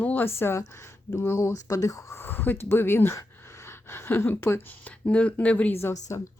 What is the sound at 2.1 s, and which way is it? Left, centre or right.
Speech, left.